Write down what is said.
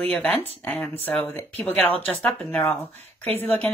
event. And so that people get all dressed up and they're all crazy looking.